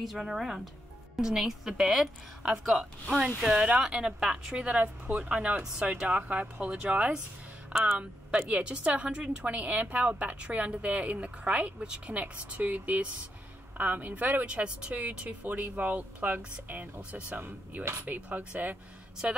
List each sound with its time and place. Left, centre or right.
0.0 s a woman's voice: centre
4.6 s speech: right
5.6 s speech: centre; by 14.4 s right
14.4 s speech: right